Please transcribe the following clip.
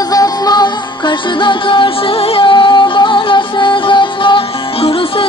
Atma, karşıdan karşıya bana söz atma. Kuru söz.